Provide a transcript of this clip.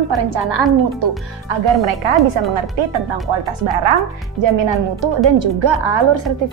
Perencanaan mutu, agar mereka bisa mengerti tentang kualitas barang, jaminan mutu, dan juga alur sertifikasi.